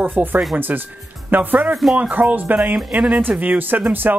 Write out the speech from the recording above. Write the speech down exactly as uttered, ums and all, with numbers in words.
Powerful fragrances. Now, Frederic Malle and Carlos Benaim in an interview said themselves